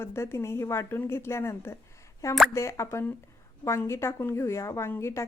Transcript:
पद्धतीने हे वाटून घेतल्यानंतर ह्यामध्ये आपण वांगी टाकून घेऊया. वांगी.